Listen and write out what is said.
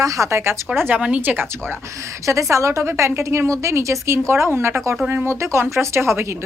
হাতায় কাজ করা, জামা নিচে কাজ করা, সাথে সালোয়ার হবে প্যান কাটিং এর মধ্যে, নিচে স্কিন করা, ওড়নাটা কটনের মধ্যে, কন্ট্রাস্টে হবে কিন্তু।